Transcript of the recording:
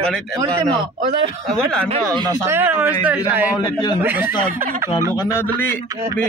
Balik, Ulitin mo. O, sabi Ah, wala na. Nasabi ko na, hindi na maulit yun. Basta, talo ka na, dali.